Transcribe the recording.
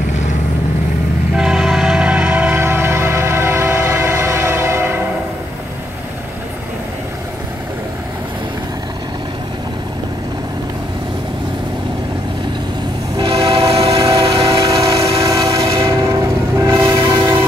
(no speech)